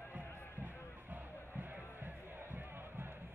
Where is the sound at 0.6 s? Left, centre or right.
Right.